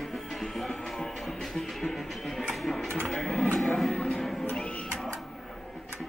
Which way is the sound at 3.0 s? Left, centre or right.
Centre.